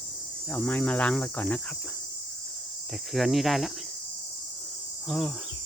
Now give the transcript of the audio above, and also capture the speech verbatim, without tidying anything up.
เอาไม้มาล้างไว้ก่อนนะครับ แต่เครือนี้ได้แล้ว โอ้